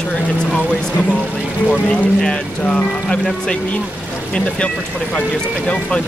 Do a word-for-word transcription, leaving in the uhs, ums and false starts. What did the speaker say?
It's always evolving for me, and uh, I would have to say, being in the field for twenty-five years, I don't find